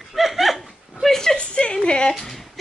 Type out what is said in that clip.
We're just sitting here.